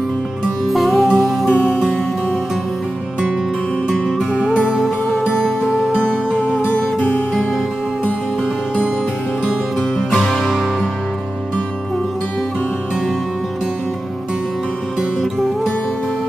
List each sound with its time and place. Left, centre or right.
0.7 s music: centre
4.6 s music: centre
5.9 s music: centre
6.6 s music: left
9.4 s music: centre